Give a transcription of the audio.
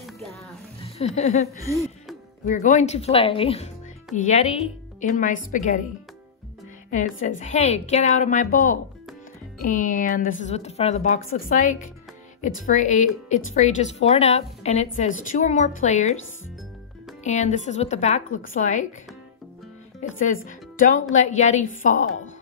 We're going to play Yeti in My Spaghetti. And it says, hey, get out of my bowl. And this is what the front of the box looks like. It's for ages 4 and up, and it says 2 or more players. And this is what the back looks like. It says, don't let Yeti fall.